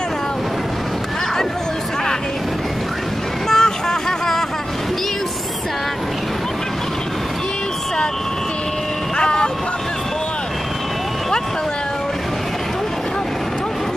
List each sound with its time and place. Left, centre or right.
3.4 s vehicle: centre
9.2 s music: left